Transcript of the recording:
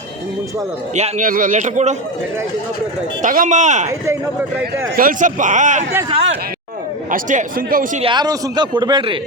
Letter ಕೊಡು, ತಗೊಂಬ, ಕಳ್ಸಪ್ಪ. ಅಷ್ಟೇ. ಸುಂಕ ಹುಷೀರ್, ಯಾರು ಸುಂಕ ಕೊಡಬೇಡ್ರಿ.